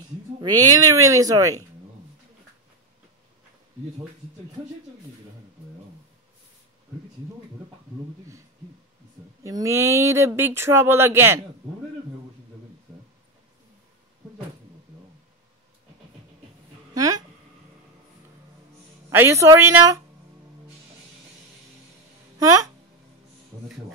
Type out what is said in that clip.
Really, really sorry. 이게 저 진짜 현실적인 얘기를 하는 거예요. 그렇게 진성으로 노래 막 불러본 적이 있긴 있어요? You made a big trouble again. 그러면 노래를 배워보신 적은 있어요? 혼자 하신 거죠? Hmm? Are you sorry now? Huh? 저는 제.